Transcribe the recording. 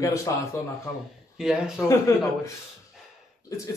Get a start on that, Callum. Yeah, so, you know, it's... It's